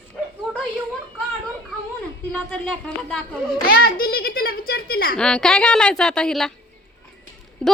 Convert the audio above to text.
पुढं येऊन काढून खाऊन तिला तर लेकराला दाखवली. दिली की तिला विचार तिला. हा, काय घालायचं आता हिला?